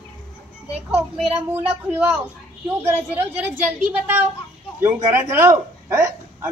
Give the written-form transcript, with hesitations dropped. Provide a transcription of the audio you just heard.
देखो मेरा मुंह ना खुलवाओ, क्यों गरज रहे हो, जरा जल्दी बताओ। क्यों गरज रहे हो हैं?